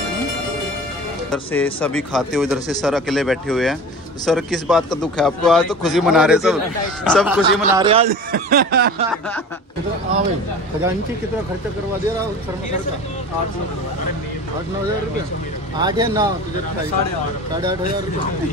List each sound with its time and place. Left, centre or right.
1.3 s speech: centre
7.8 s speech: centre
8.1 s a sound: right
15.8 s speech: centre